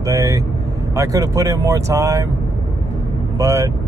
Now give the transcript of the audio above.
Day. I could have put in more time, but